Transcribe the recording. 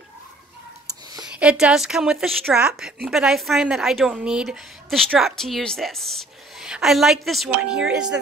It does come with a strap, but I find that I don't need the strap to use this. I like this one. Here is the